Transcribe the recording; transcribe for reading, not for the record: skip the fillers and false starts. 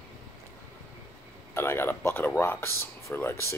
And I got a bucket of rocks for like